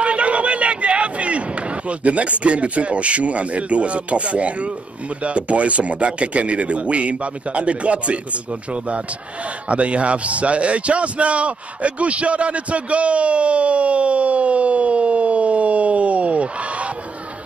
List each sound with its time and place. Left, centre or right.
0.0 s a man's voice: right